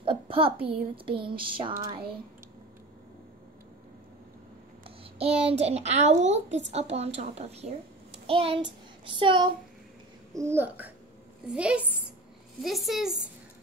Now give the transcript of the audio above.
A puppy that's being shy. And an owl that's up on top of here. And so, look, this is